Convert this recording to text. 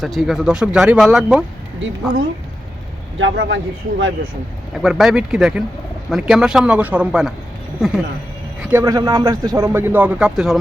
আচ্ছা ঠিক আছে দর্শক, যারই ভালো লাগবো। ডিপগুলো জাবরা পাখি ফুল ভাইব্রেশন। একবার বাইবিট কি দেখেন, মানে ক্যামেরার সামনে অগো শরম পায় না। ক্যামেরার সামনে আমরা আসতে শরম পাই, কিন্তু অগো কাঁপতে শরম।